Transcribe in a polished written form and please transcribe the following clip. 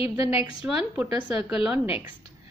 Leave the next one, put a circle on next.